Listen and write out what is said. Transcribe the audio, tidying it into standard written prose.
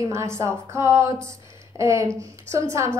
Myself cards. Sometimes